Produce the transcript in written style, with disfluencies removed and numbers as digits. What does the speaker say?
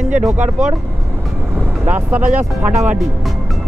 রেঞ্জে ঢোকার পর রাস্তাটা জাস্ট ফাটাফাটি।